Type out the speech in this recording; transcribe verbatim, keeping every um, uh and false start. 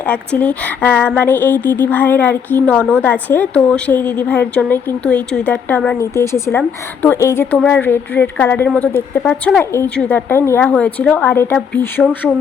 Actually মানে এই দিদিভাইয়ের আর কি ননদ আছে, তো সেই দিদিভাইয়ের জন্যই কিন্তু এই চুড়িদারটা আমরা নিতে এসেছিলাম। তো এই যে তোমরা রেড রেড কালারের মতো দেখতে পাচ্ছ না, এই চুড়িদারটাই নেওয়া হয়েছিল। আর এটা ভীষণ সুন্দর।